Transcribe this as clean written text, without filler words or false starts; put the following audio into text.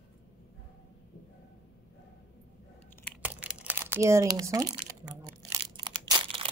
இயரிங்ஸும் நல்லாயிருக்கு.